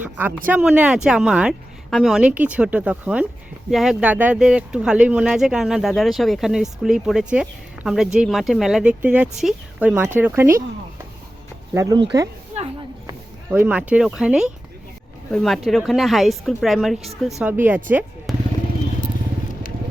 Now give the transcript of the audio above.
আবছা মনে আছে আমার, আমি অনেকই ছোট তখন। যাই হোক, দাদাদের একটু ভালোই মনে আছে, কেননা দাদারা সব এখানের স্কুলেই পড়েছে। আমরা যেই মাঠে মেলা দেখতে যাচ্ছি ওই মাঠের ওখানেই লাগলো মুখে, ওই মাঠের ওখানেই, ওই মাঠের ওখানে high school, primary school সবই আছে।